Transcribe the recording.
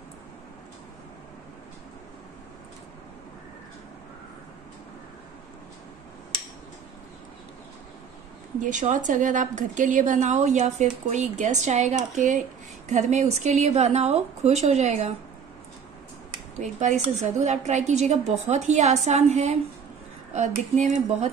ये शॉर्ट्स अगर आप घर के लिए बनाओ या फिर कोई गेस्ट आएगा आपके घर में उसके लिए बनाओ, खुश हो जाएगा। तो एक बार इसे ज़रूर आप ट्राई कीजिएगा, बहुत ही आसान है और दिखने में बहुत।